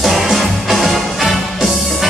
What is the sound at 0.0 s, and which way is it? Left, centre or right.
Music, centre.